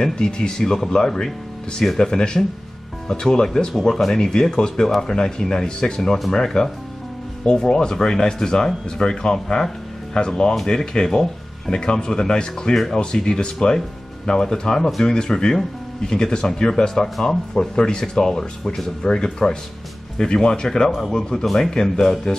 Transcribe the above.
DTC lookup library to see a definition. A tool like this will work on any vehicles built after 1996 in North America. Overall, it's a very nice design. It's very compact, has a long data cable, and it comes with a nice clear LCD display. Now, at the time of doing this review, you can get this on gearbest.com for $36, which is a very good price. If you want to check it out, I will include the link in the